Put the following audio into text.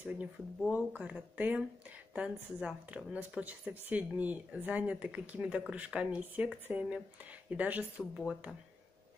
Сегодня футбол, карате, танцы завтра. У нас, получается, все дни заняты какими-то кружками и секциями, и даже суббота.